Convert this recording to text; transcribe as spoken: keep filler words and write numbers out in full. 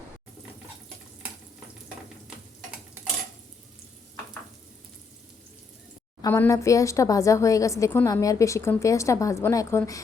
আমার না পেঁয়াজটা ভাজা হয়ে গেছে। দেখুন, আমি আর বেশিক্ষণ পেঁয়াজটা ভাজবো না। এখন।